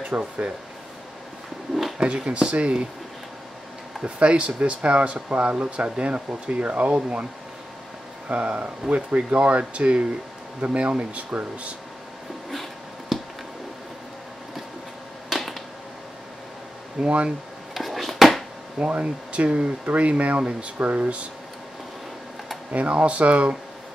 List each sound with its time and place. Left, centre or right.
0.1 s speech: right
2.0 s speech: right
4.0 s speech: right
8.3 s speech: right
13.1 s a sound: centre
15.2 s a sound: centre
17.0 s speech: right
17.7 s a sound: centre
18.8 s speech: right
22.7 s speech: right